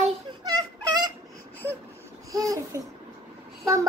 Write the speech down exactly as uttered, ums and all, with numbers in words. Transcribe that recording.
Bye.